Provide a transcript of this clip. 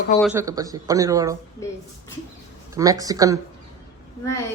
ખાવો છે કે પછી પનીર વાળો? બે. મેક્સિકન? ના.